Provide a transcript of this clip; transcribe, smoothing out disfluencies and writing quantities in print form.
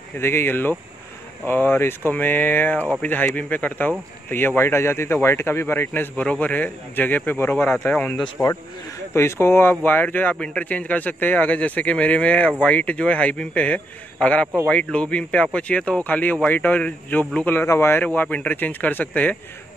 ये देखिए येलो, और इसको मैं वापस हाई बीम पे करता हूँ तो ये वाइट आ जाती है। तो वाइट का भी ब्राइटनेस बरोबर है, जगह पे बरोबर आता है on the spot. तो इसको आप वायर जो है आप इंटरचेंज कर सकते हैं। अगर जैसे कि मेरे में वाइट जो है हाई बीम पे है, अगर आपको white low beam पे आपको चाहिए तो खाली वाइट और जो ब्लू कलर का वायर है वो आप इंटरचेंज कर सकते हैं।